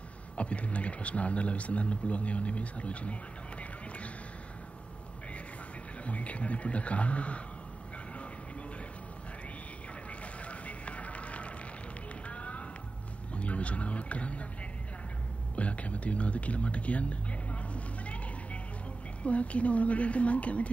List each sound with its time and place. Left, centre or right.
0.4 s speech: left
6.0 s speech: left
10.4 s music: left
12.3 s a sound: left
15.5 s a sound: left
19.2 s speech: left